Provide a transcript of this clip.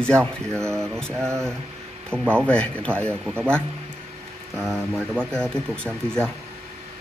Video thì nó sẽ thông báo về điện thoại của các bác và mời các bác tiếp tục xem video.